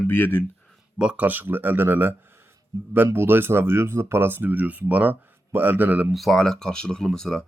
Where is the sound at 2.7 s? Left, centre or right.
Right.